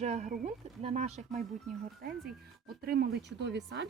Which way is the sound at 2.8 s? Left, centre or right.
Right.